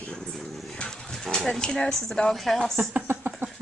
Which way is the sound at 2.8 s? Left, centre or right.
Right.